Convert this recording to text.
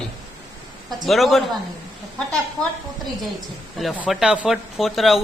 પછી બરોબર. ફોડવાની. ફટાફટ ઉતરી જાય છે. એટલે ફટાફટ ફોતરા.